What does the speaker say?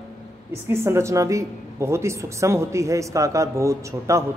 इसकी संरचना भी बहुत ही सूक्ष्म होती है, इसका आकार बहुत छोटा होता।